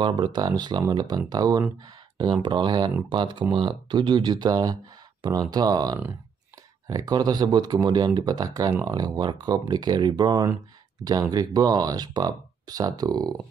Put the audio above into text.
Bertahan selama 8 tahun dengan perolehan 4,7 juta penonton. Rekor tersebut kemudian dipatahkan oleh Warkop DKI Reborn, Jangkrik Bos Bab 1.